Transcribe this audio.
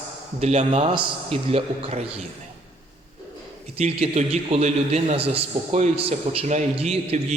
для нас і для України. І тільки тоді, коли людина заспокоїться, починає діяти в її.